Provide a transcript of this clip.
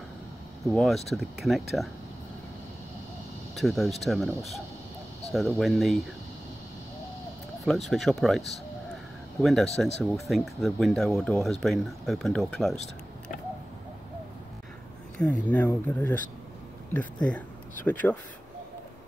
The wires to the connector to those terminals, so that when the float switch operates, the window sensor will think the window or door has been opened or closed. Okay, now we're going to just lift the switch off.